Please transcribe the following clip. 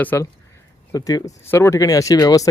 असाल तर ती सर्व ठिकाणी अशी व्यवस्था.